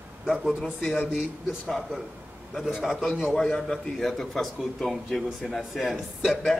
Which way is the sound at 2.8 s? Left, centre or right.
Centre.